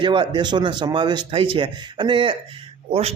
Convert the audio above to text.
જેવા દેશોના સમાવેશ થાય છે. અને.